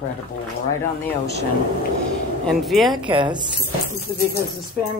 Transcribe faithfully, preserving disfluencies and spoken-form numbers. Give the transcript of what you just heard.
Incredible, right on the ocean. And Vieques, because the Spanish